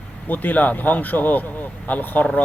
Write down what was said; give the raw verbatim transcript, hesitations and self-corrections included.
কুতিলা ধ্বংস হোক, আল খরর।